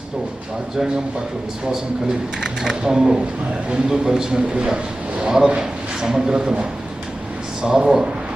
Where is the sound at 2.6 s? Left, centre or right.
Centre.